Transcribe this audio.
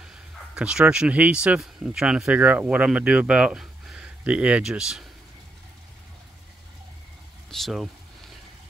Construction adhesive. I'm trying to figure out what I'm gonna do about the edges. So.